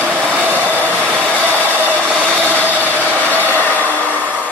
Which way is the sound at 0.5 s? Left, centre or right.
Right.